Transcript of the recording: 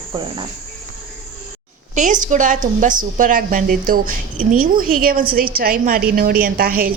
ಮಾಡ್ಕೊಳ್ಳೋಣ. ಟೇಸ್ಟ್ ಕೂಡ ತುಂಬ ಸೂಪರಾಗಿ ಬಂದಿತ್ತು. ನೀವು ಹೀಗೆ ಒಂದ್ಸತಿ ಟ್ರೈ ಮಾಡಿ ನೋಡಿ ಅಂತ ಹೇಳ್ತಾ.